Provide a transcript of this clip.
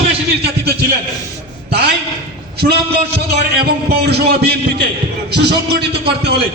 বেশি নির্যাতিত ছিলেন। তাই সুনামগঞ্জ সদর এবং পৌরসভা বিএনপিকে সুসংগঠিত করতে হলে।